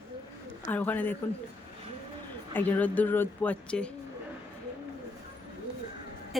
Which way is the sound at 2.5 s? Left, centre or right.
Centre.